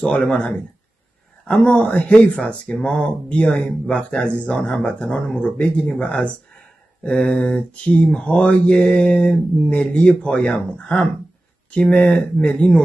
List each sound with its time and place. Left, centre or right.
0.0 s mantra: centre
7.0 s speech: centre
7.7 s mantra: centre
11.8 s speech: centre